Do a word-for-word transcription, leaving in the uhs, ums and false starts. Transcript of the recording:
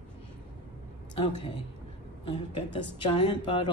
Okay, I've got this giant bottle.